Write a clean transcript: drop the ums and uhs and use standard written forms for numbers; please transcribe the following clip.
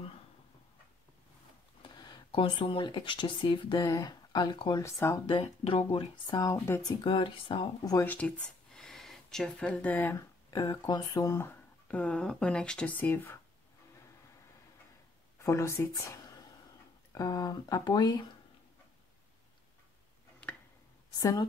Consumul excesiv de alcool sau de droguri sau de țigări sau voi știți ce fel de consum în excesiv folosiți. Apoi, să nu